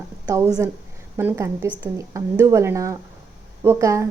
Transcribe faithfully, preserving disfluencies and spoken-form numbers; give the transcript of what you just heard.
Thousand మనకు కనిపిస్తుంది. అందువలన ఒక.